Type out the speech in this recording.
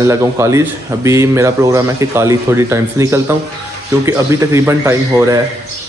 लगा हूँ कॉलेज। अभी मेरा प्रोग्राम है कि कॉलेज थोड़ी टाइम से निकलता हूँ, क्योंकि अभी तकरीबन टाइम हो रहा है।